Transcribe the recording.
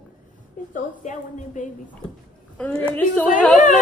It's so sad when they baby. They're just so helpless.